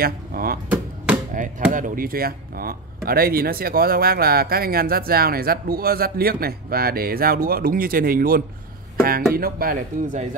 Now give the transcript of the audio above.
Em. Đó. Đấy, tháo ra đổ đi cho em. Đó. Ở đây thì nó sẽ có cho bác là các anh ngăn dắt dao này, dắt đũa, dắt liếc này và để dao đũa đúng như trên hình luôn. Hàng inox 304 dày.